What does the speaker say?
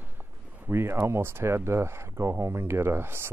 We almost had to go home and get a